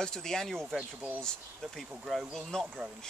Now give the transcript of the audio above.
Most of the annual vegetables that people grow will not grow in